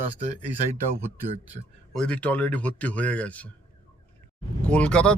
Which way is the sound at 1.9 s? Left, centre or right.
Centre.